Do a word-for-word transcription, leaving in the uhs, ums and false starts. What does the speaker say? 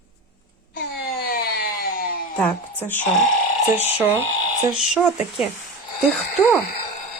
Так, це що? Це що? Це що таке? Ти хто?